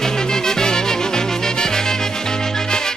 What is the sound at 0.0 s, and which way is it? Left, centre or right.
Music, left.